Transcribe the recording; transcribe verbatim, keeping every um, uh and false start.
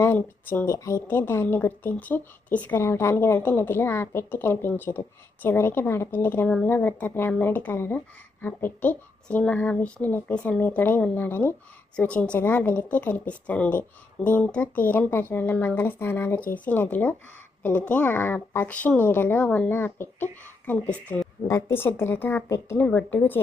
అనిపించింది. అయితే దాన్ని గుర్తించి తీసుకురావడానికి వెళ్తే నదిలో ఆ పెట్టె కనిపించదు. చివరికి వాడపల్లి గ్రామంలో వృద్ధ బ్రాహ్మణుడి కలలో ఆ పెట్టె శ్రీ మహావిష్ణువు లక్ష్మీ సమేతుడై ఉన్నాడని సూచించగా వెళితే కనిపిస్తుంది. దీంతో తీరం ప్రజలను మంగళ స్నానాలు చేసి నదిలో వెళితే ఆ పక్షి నీడలో ఉన్న ఆ పెట్టె కనిపిస్తుంది. భక్తి శ్రద్ధలతో ఆ పెట్టెను ఒడ్డుకు.